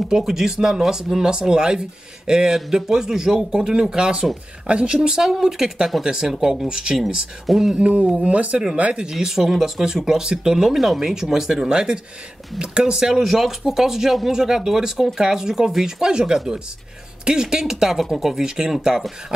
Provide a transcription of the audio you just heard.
Pouco disso na nossa live depois do jogo contra o Newcastle. A gente não sabe muito o que está acontecendo com alguns times. No Manchester United, isso foi uma das coisas que o Klopp citou nominalmente, o Manchester United cancela os jogos por causa de alguns jogadores com caso de Covid. Quais jogadores? Quem que tava com Covid, quem não tava?